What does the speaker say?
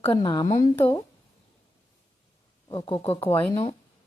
ఒక నామంతో ఒక్కొక్క కాయిన్.